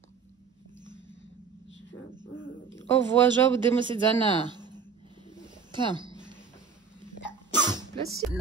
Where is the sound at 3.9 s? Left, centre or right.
Centre.